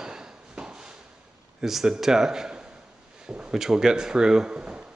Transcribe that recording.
Is the deck, which we'll get through.